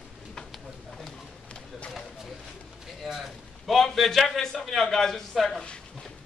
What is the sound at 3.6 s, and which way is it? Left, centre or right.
A man's voice, centre.